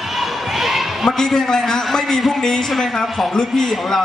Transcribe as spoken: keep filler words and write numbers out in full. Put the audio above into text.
เมื่อกี้เพลงอะไรฮะ ไม่มีพรุ่งนี้ใช่ไหมครับ ของรุ่นพี่ของเรา